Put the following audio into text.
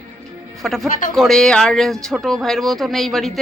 ফটাফট করে। আর ছোট ভাইয়ের বউ তো নেই বাড়িতে।